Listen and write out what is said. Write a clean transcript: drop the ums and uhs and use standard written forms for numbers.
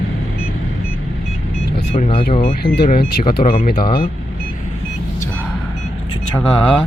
자, 소리 나죠? 핸들은 지가 돌아갑니다. 자, 주차가